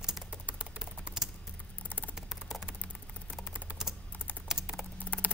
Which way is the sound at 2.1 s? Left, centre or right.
Centre.